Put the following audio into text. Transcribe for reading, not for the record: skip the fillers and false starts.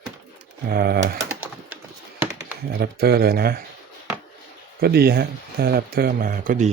อะแดปเตอร์เลยนะ ก็ดีฮะ ถ้าอะแดปเตอร์มาก็ดี